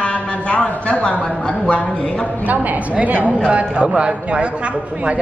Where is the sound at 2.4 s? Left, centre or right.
Right.